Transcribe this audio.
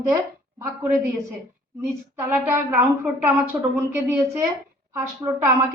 ভাগ করে দিয়েছে। নিচতলাটা, গ্রাউন্ড ফ্লোরটা আমার ছোটো বোনকে দিয়েছে, ফার্স্ট ফ্লোরটা আমাকে।